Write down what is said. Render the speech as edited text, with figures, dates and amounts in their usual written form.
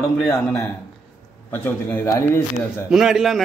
உடம்புலேயே அண்ணனை பச்சை ஊற்றிருக்காங்க. இது அழிவே செய்யாது சார். முன்னாடிலாம்.